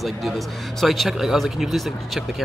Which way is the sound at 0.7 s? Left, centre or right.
Centre.